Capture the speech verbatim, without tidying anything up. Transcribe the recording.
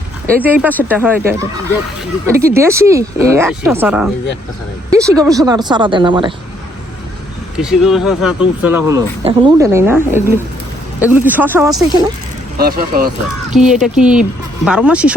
এই যে এই পাশেরটা হয়, এটা এটা এটা কি দেশি? এই একটা চারা। এই যে একটা চারা। কৃষি গবেষণার চারা দেন আমারে। কৃষি গবেষণা ছাড়া তো উঠছে না কোনো। এখন উঠে নাই না এগুলি? এগুলি কি শশা আছে এখানে? হ্যাঁ, শশা আছে। কি এটা কি বারো মাসি?